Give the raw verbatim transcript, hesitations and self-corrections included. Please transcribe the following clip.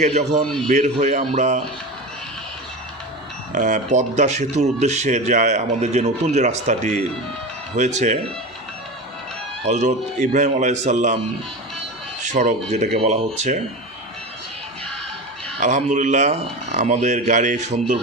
যখন বের হয়ে আমরা পদ্মা সেতুর উদ্দেশ্যে যায়, আমাদের যে নতুন যে রাস্তাটি হয়েছে, হজরত ইব্রাহিম আলাইসাল্লাম সড়ক যেটাকে বলা হচ্ছে, আলহামদুলিল্লাহ আমাদের গাড়ি সুন্দর।